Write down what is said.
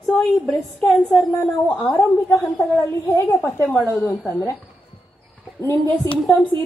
so ಈ breast ಕ್ಯಾನ್ಸರ್ನ ನಾವು ಆರಂಭಿಕ ಹಂತಗಳಲ್ಲಿ ಹೇಗೆ ಪತ್ತೆ ಮಾಡೋದು ಅಂತಂದರೆ, ನಿಮಗೆ ಸಿಂಪ್ಟಮ್ಸ್ ಈ